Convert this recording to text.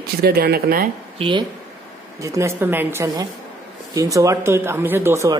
चीज़ का ध्यान रखना है कि ये जितना इस पर मेंशन है 300 वाट, तो हम इसे 200 वाट।